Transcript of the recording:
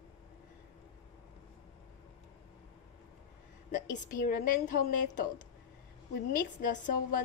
The experimental method. We mix the solvent.